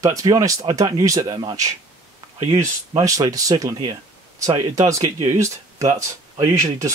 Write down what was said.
But to be honest, I don't use it that much. I use mostly the Siglent here. So it does get used, but I usually just